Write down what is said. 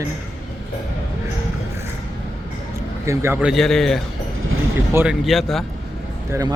કેમ કે આપણે જ્યારે અહીંથી ફોરેન ગયા હતા ત્યારે.